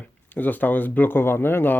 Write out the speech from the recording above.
zostały zblokowane na